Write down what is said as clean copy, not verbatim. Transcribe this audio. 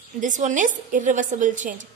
This one is irreversible change.